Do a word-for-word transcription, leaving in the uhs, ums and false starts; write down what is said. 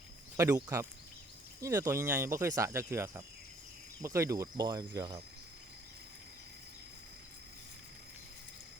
ปลาดุกครับ นี่แต่ตัวใหญ่ๆบ่เคยสะจักเทื่อครับ บ่เคยดูดบ่อยเทื่อครับ